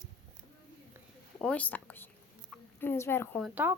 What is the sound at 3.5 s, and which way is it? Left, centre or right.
Speech, centre.